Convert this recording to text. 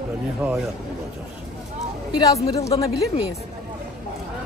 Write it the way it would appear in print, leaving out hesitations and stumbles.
Ve nihayet bulacaksın. Biraz mırıldanabilir miyiz?